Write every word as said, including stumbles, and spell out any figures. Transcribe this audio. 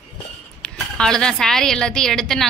அவ்வளோதான், சாரீ எல்லாத்தையும் எடுத்து நான்.